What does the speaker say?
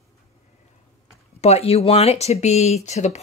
But you want it to be to the